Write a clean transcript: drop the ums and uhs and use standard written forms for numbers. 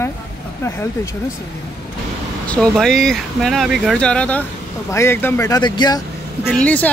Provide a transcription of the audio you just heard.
अपना health insurance ले लिया। सो भाई मैं ना अभी घर जा रहा था तो भाई एकदम बैठा दिख गया, दिल्ली से।